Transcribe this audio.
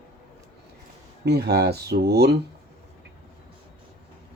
มี50